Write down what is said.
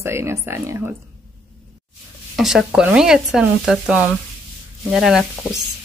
Hozzáérni a szárnyához. És akkor még egyszer mutatom. Gyere, Lepkusz!